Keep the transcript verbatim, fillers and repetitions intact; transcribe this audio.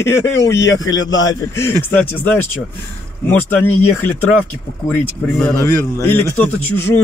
И уехали нафиг. Кстати, знаешь что? Может, они ехали травки покурить, к примеру. Наверное, наверное. Или кто-то чужую.